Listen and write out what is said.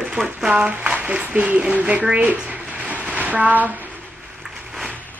Sports bra. It's the Invigorate bra.